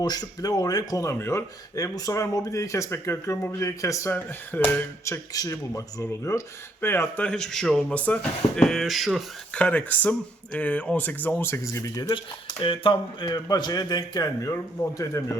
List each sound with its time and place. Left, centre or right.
0.0 s speech: left
1.2 s speech: left
1.7 s speech: left
4.1 s speech: left
5.3 s speech: left
6.8 s speech: left
7.3 s a man's voice: centre
7.9 s speech: centre
9.5 s speech: centre; by 12.1 s left
12.1 s speech: left
13.5 s speech: left